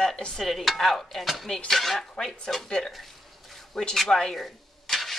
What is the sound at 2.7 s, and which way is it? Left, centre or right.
Speech, centre.